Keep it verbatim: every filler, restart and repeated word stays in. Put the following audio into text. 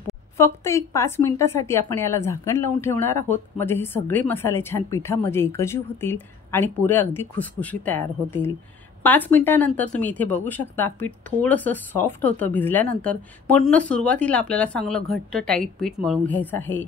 फक्त एक पाच मिनिटासाठी आपण याला झाकण लावून ठेवणार आहोत, म्हणजे हे सगळे मसाले छान पिठामध्ये एकजीव होतील आणि पुऱ्या अगदी खुसखुशीत तयार होतील. पाच मिनिटानंतर तुम्ही इथे बघू शकता पीठ थोडंसं सॉफ्ट होतं भिजल्यानंतर, म्हणून सुरुवातीला आपल्याला चांगलं घट्ट टाईट पीठ मळून घ्यायचं आहे.